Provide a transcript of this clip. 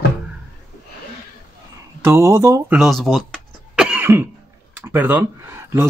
Todos los botones, perdón, los